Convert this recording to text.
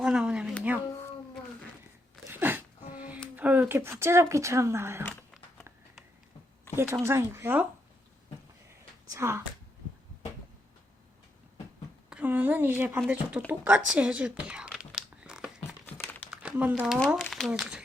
뭐가 나오냐면요. 바로 이렇게 부채접기처럼 나와요. 이게 정상이고요. 자, 그러면은 이제 반대쪽도 똑같이 해줄게요. 한 번 더 보여드릴게요.